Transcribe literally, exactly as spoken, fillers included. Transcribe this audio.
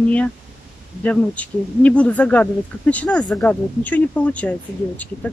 Мне для внучки. Не буду загадывать. Как начинаю загадывать, ничего не получается, девочки. Так.